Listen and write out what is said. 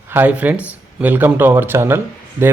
Hi friends, welcome to our channel.